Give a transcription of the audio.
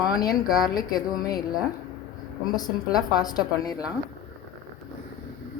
Onion, garlic எதுவுமே இல்லை. ரொம்ப சிம்பிளாக ஃபாஸ்ட்டாக பண்ணிடலாம்.